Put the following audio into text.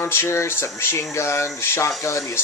Launcher, submachine gun, the shotgun, the